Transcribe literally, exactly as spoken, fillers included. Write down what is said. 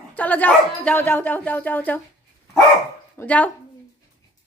চলো যাও যাও যাও যাও যাও যাও যাও যাও।